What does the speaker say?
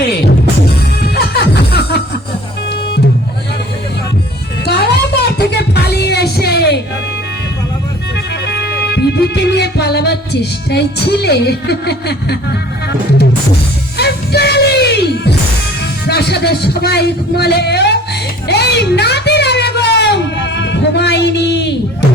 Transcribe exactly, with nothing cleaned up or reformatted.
কারাগার থেকে পালিয়ে এসে বিবিকে নিয়ে পালাবার চেষ্টায় ছিলে। আফজালি! প্রাসাদে সবাই ঘুমালে এই নাদিরা বেগম ঘুমায়নি।